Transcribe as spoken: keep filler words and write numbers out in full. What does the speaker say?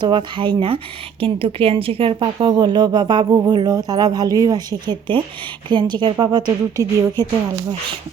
বা খাই না, কিন্তু ক্রিয়াঞ্চিকার পাপা বলো বা বাবু বলো, তারা ভালোই বাসে খেতে। ক্রিয়াঞ্চিকার পাপা তো রুটি দিয়েও খেতে ভালোবাসে।